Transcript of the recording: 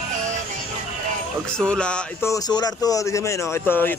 900. Pag solar, ito solar to, tignan mo yun, oh. Ito.